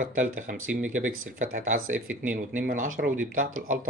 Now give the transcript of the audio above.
الثالثة 50 ميجا بكسل فتحة عدسة f 2.2، ودي بتاعة ال ultra.